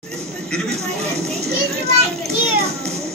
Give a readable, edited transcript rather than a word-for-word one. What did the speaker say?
He's right here.